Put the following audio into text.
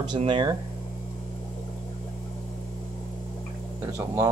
In there. There's a